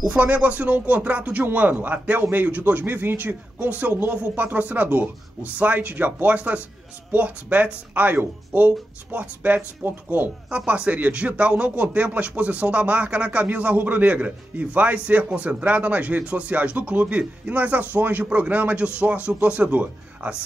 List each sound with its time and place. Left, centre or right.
0.1 s speech: right
10.5 s speech: centre